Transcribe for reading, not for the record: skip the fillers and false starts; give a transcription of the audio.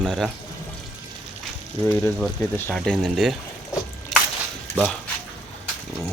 ఉన్నారా? ఈరోజు వర్క్ అయితే స్టార్ట్ అయిందండి. బా.